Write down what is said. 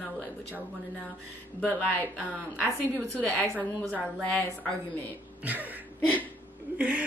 Know, like what y'all want to know. But like, I seen people too that ask like, when was our last argument?